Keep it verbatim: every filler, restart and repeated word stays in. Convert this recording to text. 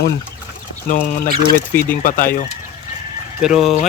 Nung nagwe-wet feeding pa tayo. Pero